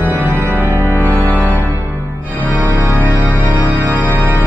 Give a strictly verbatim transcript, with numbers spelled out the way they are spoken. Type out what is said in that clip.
(no speech)